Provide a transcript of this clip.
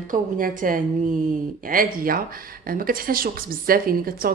مكونات يعني عادية، ما كتحتاجش وقت بزاف، يعني.